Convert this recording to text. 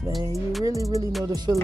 Man, you really, really know the feeling.